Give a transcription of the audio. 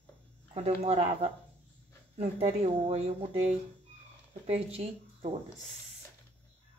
Quando eu morava no interior, aí eu mudei, eu perdi todas.